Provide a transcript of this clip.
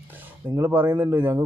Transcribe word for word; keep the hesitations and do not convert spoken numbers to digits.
നിങ്ങൾ പറയുന്നുണ്ട് ഞങ്ങൾക്ക്.